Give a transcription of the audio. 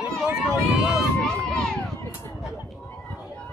Close, girl. Close.